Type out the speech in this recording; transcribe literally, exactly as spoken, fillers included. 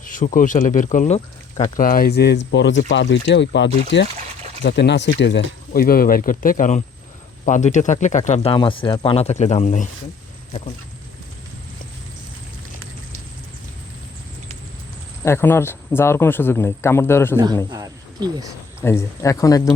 সুকৌশলে বের করলো কাঁকড়া। এই যে বড় যে পা দুইটা, ওই পা দুইটা যাতে না ছুটে যায় ওইভাবে বাইর করতে হয়, কারণ পা দুইটা থাকলে কাঁকড়ার দাম আছে আর পা না থাকলে দাম নেই। এখন এখন আর যাওয়ার কোনো সুযোগ নেই, কামড় দেওয়ার সুযোগ নেই। ঠিক আছে। এই যে এখন একদম।